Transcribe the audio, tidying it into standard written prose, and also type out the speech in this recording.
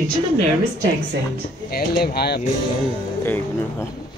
To the nearest exit. L है भाई अपने लिए। एक मिनट भाई।